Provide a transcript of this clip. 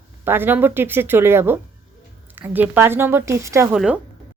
5 নম্বর টিপসে চলে যাব। যে 5 নম্বর টিপসটা হলো,